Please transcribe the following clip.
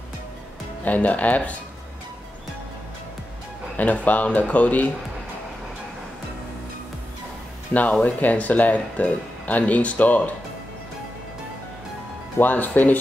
And the apps, and found the Kodi. Now we can select uninstalled. Once finished.